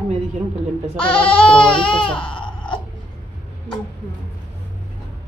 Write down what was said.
Me dijeron que le empezara a dar probaditas a.